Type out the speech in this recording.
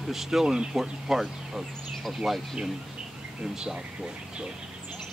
Is still an important part of life in Southport. So.